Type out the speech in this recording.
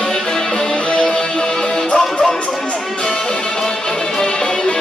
统统冲去。